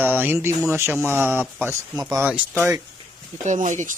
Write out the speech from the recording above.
Hindi mo na siya mapa-start. Ito mga.